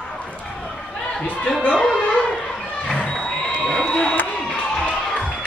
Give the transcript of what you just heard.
He's still going though. That was a good run.